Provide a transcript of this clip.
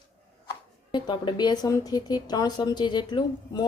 તો આપણે 2 ચમચીથી 3 ચમચી જેટલું.